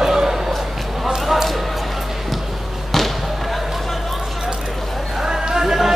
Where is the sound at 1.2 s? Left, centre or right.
Centre.